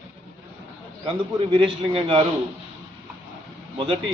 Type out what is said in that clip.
కందుకూరి వీరేశలింగం గారు మొదటి